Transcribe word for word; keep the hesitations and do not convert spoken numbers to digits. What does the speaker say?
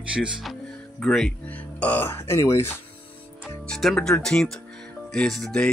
Which is great. Uh, anyways, September thirteenth is the day.